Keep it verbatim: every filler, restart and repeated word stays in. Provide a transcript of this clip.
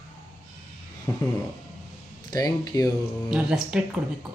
Thank you. ನಾನು respect ಕೊಡಬೇಕು.